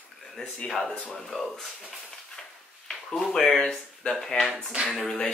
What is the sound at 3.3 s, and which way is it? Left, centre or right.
Speech, centre.